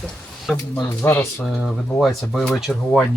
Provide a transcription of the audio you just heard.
Зараз відбувається бойове чергування.